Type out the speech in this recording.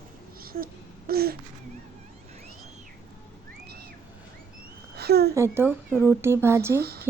এই তো রুটি ভাজি।